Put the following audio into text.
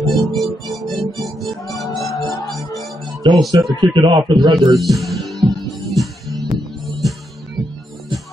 Doe set to kick it off for the Redbirds.